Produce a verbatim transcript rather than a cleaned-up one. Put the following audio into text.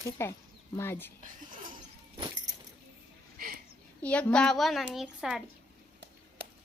ठीक आहे माझी. एक गावन आणि एक साडी.